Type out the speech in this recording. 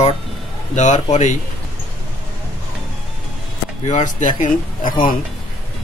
দেওয়ার পরেই ভিউয়ার্স দেখেন এখন।